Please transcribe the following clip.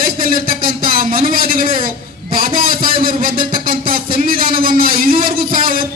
ದೇಶದಲ್ಲಿರ್ತಕ್ಕಂಥ ಮನುವಾದಿಗಳು ಬಾಬಾ ಸಾಹೇಬರು ಬರೆದಿರ್ತಕ್ಕಂಥ ಸಂವಿಧಾನವನ್ನ ಇದುವರೆಗೂ ಸಹ.